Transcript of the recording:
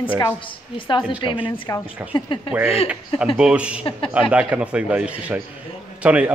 In Scouse. You started dreaming in Scouse. In Scouse. Work and bus and that kind of thing that I used to say. Tony,